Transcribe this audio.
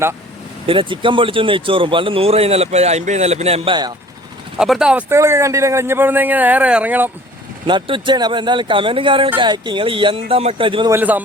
പിന്നെ ചിക്കൻ പൊളിച്ചു നെയ്ച്ചോറും പണ്ട് 100 കഴിഞ്ഞല്ല, ഇപ്പൊ 50 കഴിഞ്ഞല്ല, പിന്നെ 80. അപ്പുറത്തെ അവസ്ഥകളൊക്കെ കണ്ടില്ല നിങ്ങൾ. ഇനിയിപ്പോ ഇങ്ങനെ നേരെ ഇറങ്ങണം, നട്ടുച്ചയാണ്. അപ്പൊ എന്തായാലും കമന്റും കാര്യങ്ങളൊക്കെ അയക്കും. നിങ്ങൾ എന്താ മക്കൾ ഇതിന് വലിയ.